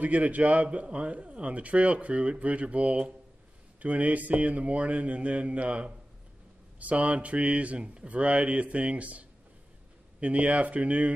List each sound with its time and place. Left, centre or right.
0.0 s a man's voice: right
10.2 s a man's voice: right